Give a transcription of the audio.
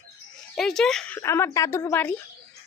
এই যে আমার দাদুর বাড়ি।